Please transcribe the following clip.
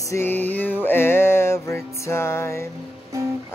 See you every time.